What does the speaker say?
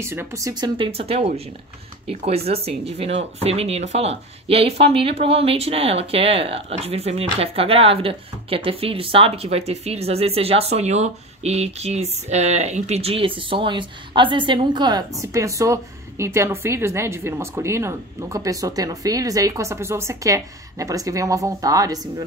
Não é possível que você não tenha isso até hoje, né? E coisas assim, divino feminino falando. E aí, família, provavelmente, né? Ela quer, a divino feminino quer ficar grávida, quer ter filhos, sabe que vai ter filhos. Às vezes você já sonhou e quis impedir esses sonhos. Às vezes você nunca se pensou em tendo filhos, né? Divino masculino, nunca pensou tendo filhos. E aí com essa pessoa você quer, né? Parece que vem uma vontade, assim, do